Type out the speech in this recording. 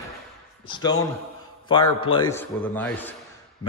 Stone fireplace with a nice